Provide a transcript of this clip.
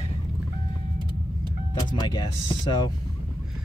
That's my guess. So.